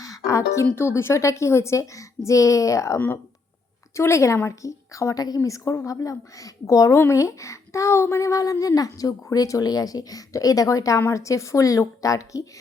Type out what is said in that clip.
কিন্তু বিষয়টা কি হয়েছে যে চলে গেলাম আর কি, খাওয়াটাকে কি মিস করবো ভাবলাম গরমে, তাও মানে ভাবলাম যে না ঘুরে চলেই আসি। তো এই দেখো, এটা আমার হচ্ছে ফুল লুকটা আর কি।